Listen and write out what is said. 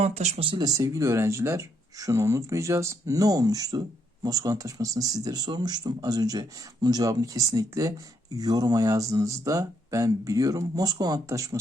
Antlaşması ile sevgili öğrenciler şunu unutmayacağız. Ne olmuştu? Moskova Antlaşması'nı sizlere sormuştum az önce. Bunun cevabını kesinlikle yoruma yazdığınızda ben biliyorum. Moskova Antlaşması.